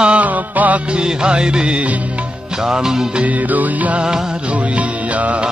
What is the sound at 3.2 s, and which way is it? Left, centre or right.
Music, right.